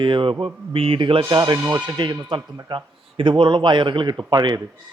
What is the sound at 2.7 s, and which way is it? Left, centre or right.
Speech, right.